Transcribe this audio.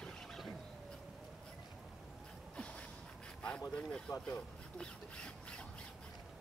Hai, Mădăline, scoate-o.